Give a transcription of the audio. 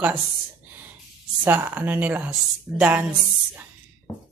Bukas sa ano nila, dance.